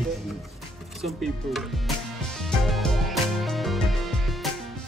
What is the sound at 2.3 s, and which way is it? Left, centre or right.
Music, centre.